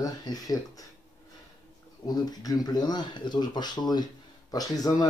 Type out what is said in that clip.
Эффект улыбки Гюнплена. Это уже пошли за нами.